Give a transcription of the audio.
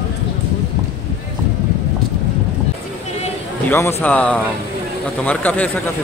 Y vamos a tomar café a esa cafetería.